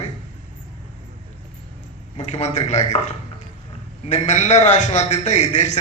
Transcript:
ಮುಖ್ಯಮಂತ್ರಿಗಳಾಗಿದ್ದರು. ನಿಮ್ಮೆಲ್ಲರ ಆಶೀರ್ವಾದದಿಂದ ಈ ದೇಶದಲ್ಲಿ.